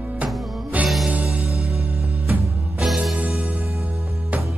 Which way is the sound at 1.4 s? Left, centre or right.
Centre.